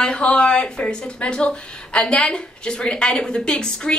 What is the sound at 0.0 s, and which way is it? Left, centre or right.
A woman's voice, centre.